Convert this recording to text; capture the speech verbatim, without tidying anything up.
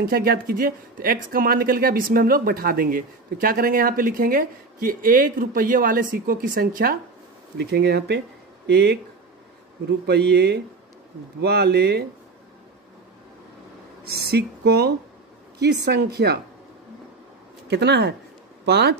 संख्या ज्ञात कीजिए। तो x का मान निकल गया, अब इसमें हम लोग बैठा देंगे। तो क्या करेंगे, यहाँ पे लिखेंगे कि एक रुपये वाले सिक्कों की संख्या लिखेंगे, यहाँ पे एक रुपये वाले सिक्कों की संख्या कितना है, पांच।